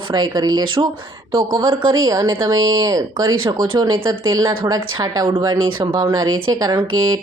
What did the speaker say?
Fry કરી લેશું. તો કવર કરી અને તમે કરી શકો છો, નહીંતર તેલના થોડાક છાંટા ઉડવાની સંભાવના રહે છે, કારણ કે.